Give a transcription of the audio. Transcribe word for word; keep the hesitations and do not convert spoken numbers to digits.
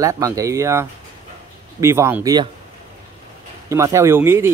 Led bằng cái uh, bi vòng kia. Nhưng mà theo Hiếu nghĩ thì.